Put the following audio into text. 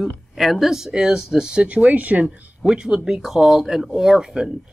And this is the situation which would be called an orphan.